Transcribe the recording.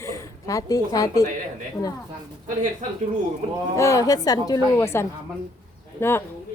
ขาติขาติ นะ ก็เฮ็ดสั้นจุลูมัน เออเฮ็ดสันจุลูว่าซั่น เนาะ